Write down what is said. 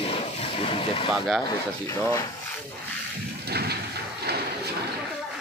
Dusun Cempaga, Desa Sido.